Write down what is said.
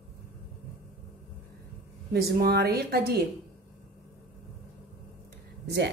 مزماري قديم. زين.